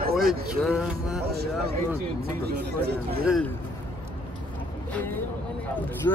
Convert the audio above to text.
Wait, man. Y'all look motherfucking.